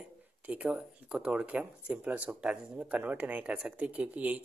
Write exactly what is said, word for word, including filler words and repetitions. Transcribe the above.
ठीक है, इनको तोड़ के हम सिंपलर सब्सटेंसेस में कन्वर्ट नहीं कर सकते, क्योंकि यही।